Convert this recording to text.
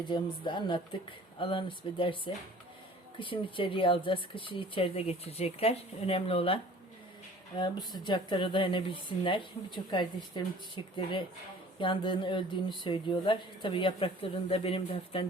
Yapacağımızı da anlattık. Allah nasip ederse kışın içeriye alacağız. Kışı içeride geçirecekler. Önemli olan bu sıcaklara dayanabilsinler. Birçok kardeşlerim çiçekleri yandığını, öldüğünü söylüyorlar. Tabii yapraklarında benim de hafiften.